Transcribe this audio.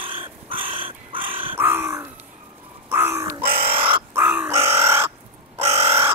(no speech)